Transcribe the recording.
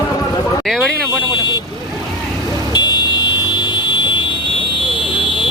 விடுங்க, போட்டோம் போட்டோம்.